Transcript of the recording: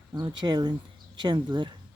Чендлер.